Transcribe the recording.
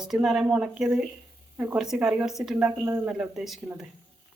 എന്ന് പറയുമ്പോൾ ഉണക്കിയത് കുറച്ച് കറി കുറച്ചിട്ടുണ്ടാക്കുന്നത് എന്നല്ല ഉദ്ദേശിക്കുന്നത്.